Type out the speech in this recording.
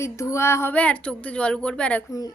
ধোয়া হবে আর চোখ দিয়ে জল পড়বে। আর এখন।